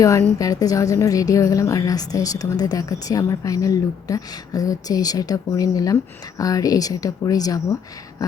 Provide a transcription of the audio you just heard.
বেড়াতে যাওয়ার জন্য রেডি হয়ে গেলাম। আর রাস্তায় এসে তোমাদের দেখাচ্ছি আমার ফাইনাল লুকটা। আজ হচ্ছে এই শাড়িটা পরে নিলাম, আর এই শাড়িটা পরেই যাব।